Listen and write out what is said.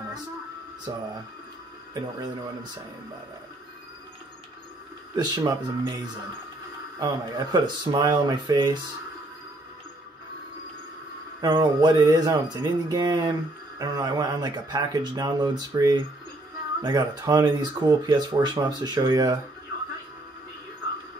So I don't really know what I'm saying, but this shmup is amazing. Oh my god, I put a smile on my face. I don't know what it is. I don't know if it's an indie game. I don't know. I went on like a package download spree, and I got a ton of these cool PS4 shmups to show you.